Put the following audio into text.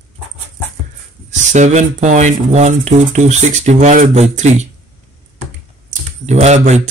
7.1226 divided by 3. Divided by